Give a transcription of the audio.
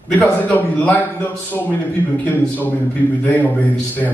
Because it's going to be lighting up so many people and killing so many people, they ain't going to be able to stand.